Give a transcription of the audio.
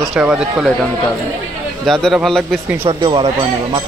টাকা বাজেট করলে এটা নিতে পারবেন। যাদের ভালো লাগবে স্ক্রিনশট দিয়ে অর্ডার করে নেবে। মাত্র।